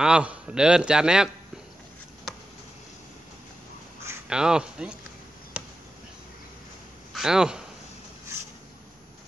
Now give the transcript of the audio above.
เอาเดินจานแนบ เอา เอา